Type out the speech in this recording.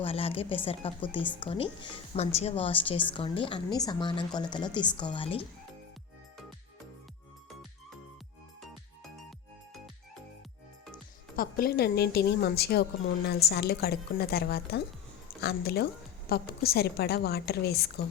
అలాగే పెసరపప్పు తీసుకొని మంచిగా వాష్ చేసుకోండి. అన్నీ సమానం కొలతలో తీసుకోవాలి. పప్పులన్నింటినీ మంచిగా ఒక 3-4 సార్లు కడుక్కున్న తర్వాత అందులో పప్పుకు సరిపడా వాటర్ వేసుకోవాలి.